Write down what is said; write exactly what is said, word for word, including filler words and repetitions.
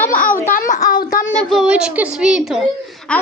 А там, а там невеличке світло. А